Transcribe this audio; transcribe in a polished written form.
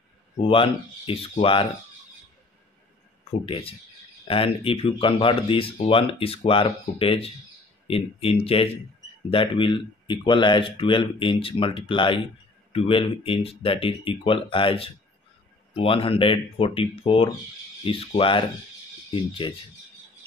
1 square footage. And if you convert this 1 square footage in inches, that will equal as 12 inch multiply 12 inch, that is equal as 144 square inches.